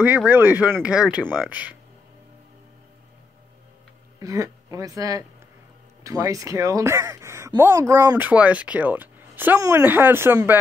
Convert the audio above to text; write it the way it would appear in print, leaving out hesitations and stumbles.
He really shouldn't care too much. What's that? Twice killed? Mulchrone twice killed. Someone had some